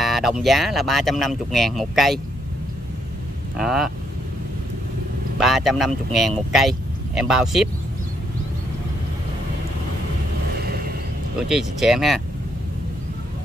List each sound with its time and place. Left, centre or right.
0.0 s speech: centre
3.5 s speech: centre
5.4 s speech: centre
10.6 s a sound: right
11.4 s speech: centre